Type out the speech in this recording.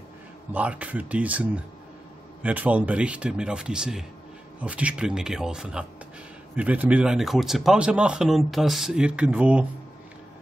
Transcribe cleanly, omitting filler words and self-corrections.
Marc für diesen wertvollen Bericht, der mir auf die Sprünge geholfen hat. Wir werden wieder eine kurze Pause machen und das irgendwo.